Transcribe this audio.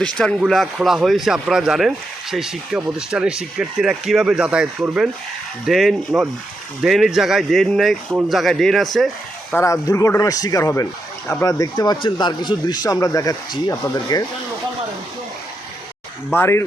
প্রতিষ্ঠানগুলা খোলা হয়েছে আপনারা জানেন, সেই শিক্ষা প্রতিষ্ঠানের শিক্ষার্থীরা কীভাবে যাতায়াত করবেন, ড্রেনের জায়গায় ড্রেন নেই, কোন জায়গায় ড্রেন আছে, তারা দুর্ঘটনার শিকার হবেন। আপনারা দেখতে পাচ্ছেন তার কিছু দৃশ্য আমরা দেখাচ্ছি আপনাদেরকে। বাড়ির।